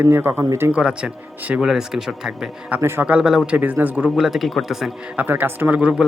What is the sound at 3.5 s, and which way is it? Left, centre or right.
Speech, right.